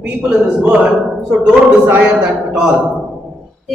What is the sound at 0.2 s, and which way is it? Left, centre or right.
A man's voice, right.